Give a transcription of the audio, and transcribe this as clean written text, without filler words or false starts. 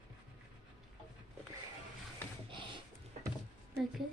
Bakın.